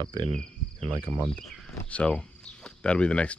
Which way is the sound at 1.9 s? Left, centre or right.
Left.